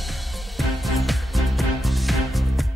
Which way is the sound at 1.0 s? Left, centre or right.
Centre.